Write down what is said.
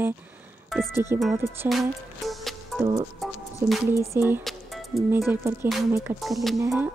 Sticky बहुत अच्छा है। तो सिंपली इसे मेजर करके हमें कट कर लेना है।